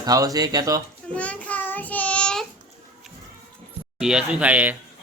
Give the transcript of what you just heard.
ખાવો છે કે તો? ખાવો છે. પિયા શું ખાય?